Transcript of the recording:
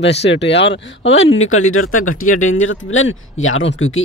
वैसे तो यार अबे निकल इधर तक घटिया डेंजरस विलन यारों, क्योंकि।